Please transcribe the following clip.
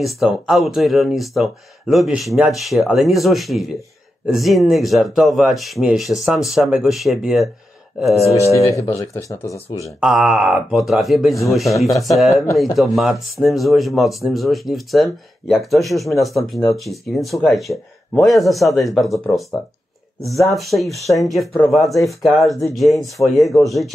Autoironistą, lubię śmiać się, ale nie złośliwie. Z innych żartować, śmieję się sam z samego siebie. Złośliwie chyba, że ktoś na to zasłuży. A, potrafię być złośliwcem i to mocnym złośliwcem, jak ktoś już mi nastąpi na odciski. Więc słuchajcie, moja zasada jest bardzo prosta. Zawsze i wszędzie wprowadzaj w każdy dzień swojego życia.